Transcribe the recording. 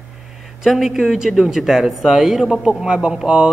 ចឹងនេះគឺជាដួងជតារាសីរបស់ពុកម៉ែបងប្អូន។